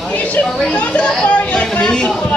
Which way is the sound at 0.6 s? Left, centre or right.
Left.